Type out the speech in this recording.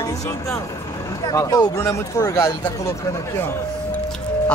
Ô, o Bruno é muito forgado, ele tá colocando aqui, ó.